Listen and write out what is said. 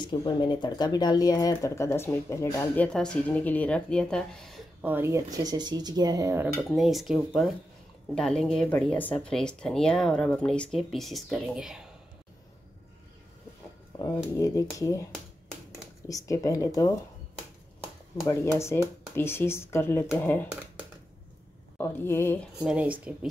इसके ऊपर मैंने तड़का भी डाल दिया है। तड़का 10 मिनट पहले डाल दिया था, सीजने के लिए रख दिया था और ये अच्छे से सीज गया है। और अब अपने इसके ऊपर डालेंगे बढ़िया सा फ्रेश धनिया और अब अपने इसके पीसेस करेंगे। और ये देखिए, इसके पहले तो बढ़िया से पीसेस कर लेते हैं। और ये मैंने इसके पीस।